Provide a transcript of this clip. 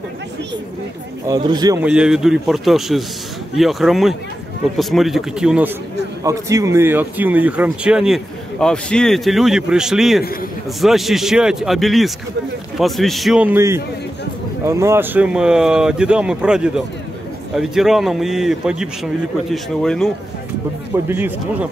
Друзья мои, я веду репортаж из Яхромы. Вот посмотрите, какие у нас активные, активные яхромчане. А все эти люди пришли защищать обелиск, посвященный нашим дедам и прадедам, ветеранам и погибшим в Великую Отечественную войну. Обелиск можно?